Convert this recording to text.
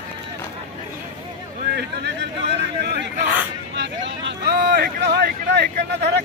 इकडं.